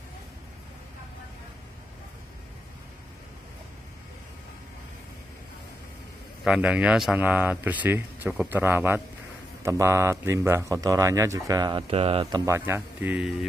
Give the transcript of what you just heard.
Kandangnya sangat bersih, cukup terawat. Tempat limbah kotorannya juga ada tempatnya di